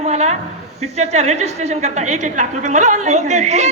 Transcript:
तुम्हाला पिक्चरच्या रजिस्ट्रेशन करता 1-1 लाख रुपये मला ऑनलाईन. ओके.